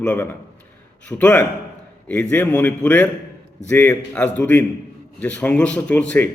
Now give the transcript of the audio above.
হবে না। সুতরাং এই যে মণিপুরের যে আজ দুদিন যে সংঘর্ষ চলছে।